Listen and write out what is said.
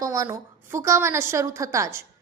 પવનો ફૂંકાવાના શરૂ થતાં જ.